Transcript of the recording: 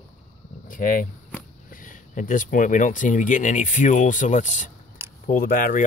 Okay. At this point, we don't seem to be getting any fuel, so let's pull the battery